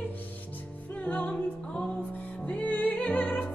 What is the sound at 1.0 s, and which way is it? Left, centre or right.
Music, left.